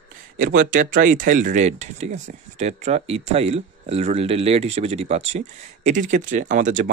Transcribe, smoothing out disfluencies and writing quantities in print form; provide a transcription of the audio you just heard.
এরপরে tetra ethyl red, ঠিক আছে, tetra ethyl lead হিসেবে যেটি পাচ্ছি, এটির ক্ষেত্রে আমাদের যে